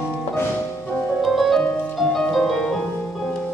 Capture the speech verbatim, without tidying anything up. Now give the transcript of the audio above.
(no speech)